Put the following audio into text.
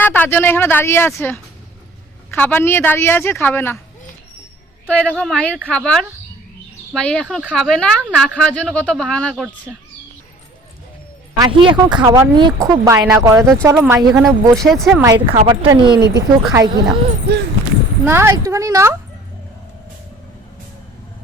তার জন্য এখানে দাঁড়িয়ে আছে, খাবার নিয়ে দাঁড়িয়ে আছে, খাবে না। তো এই দেখো মাহির খাবার, মাহি এখন খাবে না, না খাওয়ার জন্য কত বাহানা করছে। মাহি এখন খাবার নিয়ে খুব বায়না করে। তো চলো মাহি এখানে বসেছে, মাহির খাবারটা নিয়ে নি, দেখি ও খায় কিনা। না একটুখানি নাও।